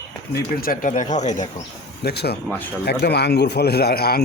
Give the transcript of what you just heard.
Nipple চারটা দেখাও, এই দেখো, দেখছো? মাশাআল্লাহ। একদম আঙ্গুর ফলের।